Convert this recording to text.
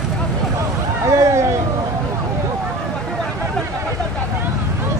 Ayo, ayo, ayo.